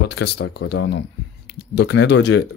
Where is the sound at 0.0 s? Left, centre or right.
Left.